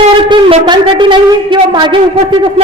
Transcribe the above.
लोकांसाठी नाही किंवा मागे उपस्थित असणाऱ्या.